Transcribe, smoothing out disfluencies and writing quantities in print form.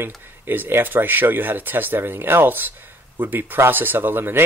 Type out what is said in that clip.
Is after I show you how to test everything else, would be process of elimination.